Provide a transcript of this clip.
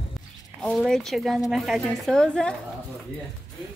Olha o leite chegando no Mercadinho Souza. Olá, bom dia.